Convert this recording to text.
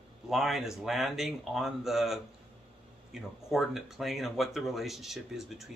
line is landing on the coordinate plane and what the relationship is between.